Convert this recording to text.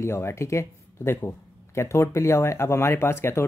लिया हुआ है, ठीक है। तो देखो कैथोड पे लिया हुआ है। अब हमारे पास कैथोड।